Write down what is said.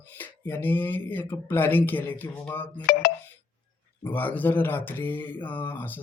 यांनी एक प्लॅनिंग केले की बाबा वाघ जर रात्री असं.